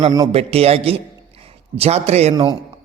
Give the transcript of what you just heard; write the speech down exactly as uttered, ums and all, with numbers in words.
ಭೇಟಿಯಾಗಿ ಜಾತ್ರೆಯನ್ನು.